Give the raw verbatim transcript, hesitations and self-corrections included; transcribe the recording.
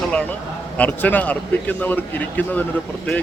ആണ്. അർച്ചന അർപ്പിക്കുന്നവർക്ക് ഇരിക്കുന്നതിനൊരു പ്രത്യേക.